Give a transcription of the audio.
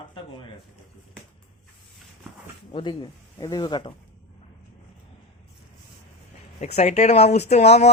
কমে গেছে। ওদিকে এদিকে কাটো। এক্সাইটেড মা, বুঝতে মা।